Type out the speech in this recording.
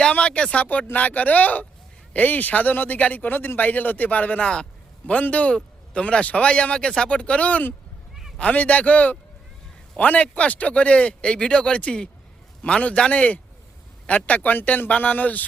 আমাকে সাপোর্ট না করো, এই সাধন অধিকারী কোনোদিন বাইরে হতে পারবে না। বন্ধু, তোমরা সবাই আমাকে সাপোর্ট করুন। আমি দেখো অনেক কষ্ট করে এই ভিডিও করছি। মানুষ জানে একটা কন্টেন্ট বানানোর।